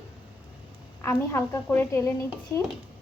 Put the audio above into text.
আমি হালকা করে টেলে নিচ্ছি।